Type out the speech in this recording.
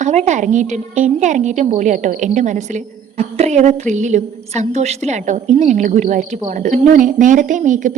അവളുടെ അരങ്ങേറ്റം എന്റെ അരങ്ങേറ്റം പോലെ കേട്ടോ എന്റെ മനസ്സിൽ. അത്രയേറെ ത്രില്ലിലും സന്തോഷത്തിലാട്ടോ ഇന്ന് ഞങ്ങൾ ഗുരുവായൂർക്ക് പോണത്. പൊന്നൂനെ നേരത്തെ മേക്കപ്പ്